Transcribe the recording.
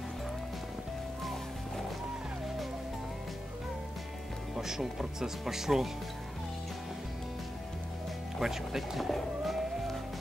Пошёл процесс, пошёл. Куар сётэ.